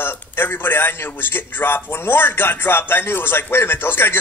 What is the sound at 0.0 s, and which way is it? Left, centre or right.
A man's voice, left.